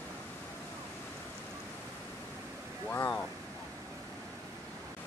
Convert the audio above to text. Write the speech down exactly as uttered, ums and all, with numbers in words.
Wow.